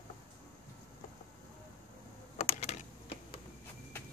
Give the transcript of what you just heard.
(no speech)